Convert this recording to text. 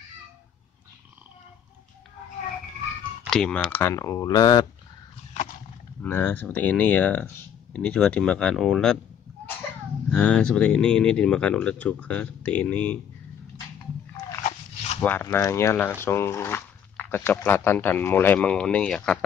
Dimakan ulat. Nah, seperti ini ya. Ini juga dimakan ulat. Nah, seperti ini dimakan ulat juga seperti ini. Warnanya langsung kecoklatan dan mulai menguning ya, karena